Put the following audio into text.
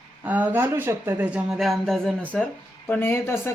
घालू शकता त्याच्यामध्ये अंदाजानुसार, पण हे तसं.